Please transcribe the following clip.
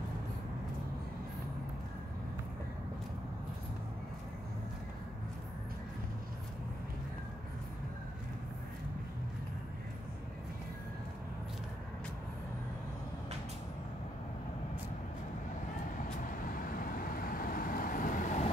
(no speech)